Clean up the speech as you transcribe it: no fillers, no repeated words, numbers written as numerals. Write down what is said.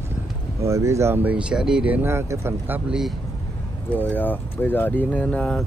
Rồi bây giờ mình sẽ đi đến cái phần táp ly. Rồi bây giờ đi lên.